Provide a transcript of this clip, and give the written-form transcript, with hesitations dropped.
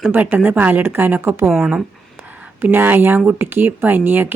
പെട്ടെന്ന് പാലെടുക്കാനൊക്കെ പോകണം. പിന്നെ അയ്യാൻകുട്ടിക്ക് പനിയൊക്കെ.